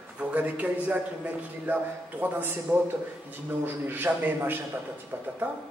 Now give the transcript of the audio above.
Vous regardez Cahuzac, le mec il est là, droit dans ses bottes, il dit non, je n'ai jamais machin patati patata.